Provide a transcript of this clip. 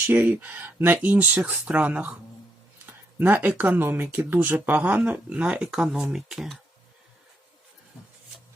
Ще й на інших странах. На економіки. Дуже погано на економіки.